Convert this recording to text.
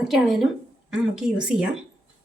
ഒക്കെയാണേലും നമുക്ക് യൂസ് ചെയ്യാം.